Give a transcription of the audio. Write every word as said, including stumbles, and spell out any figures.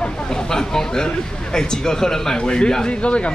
哎，几个客人买鮪鱼啊？你你阁欲共？